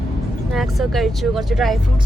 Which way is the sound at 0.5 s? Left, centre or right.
Centre.